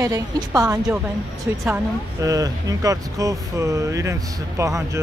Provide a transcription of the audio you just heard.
Ինչ պահանջով են ցույց անում։ Իմ կարծիքով իրենց պահանջը։